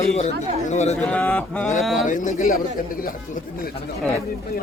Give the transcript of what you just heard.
അങ്ങനെ പറയത്തില്ല. അങ്ങനെ പറയുന്നെങ്കിൽ അവർക്ക് എന്തെങ്കിലും അസുഖത്തിന്റെ ലക്ഷണം.